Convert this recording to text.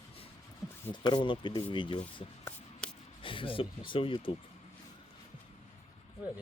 Ну, тепер воно піде в відео все. Все в YouTube.